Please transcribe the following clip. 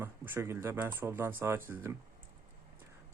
Bu şekilde ben soldan sağa çizdim.